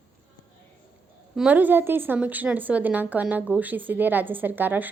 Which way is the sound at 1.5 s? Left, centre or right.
Right.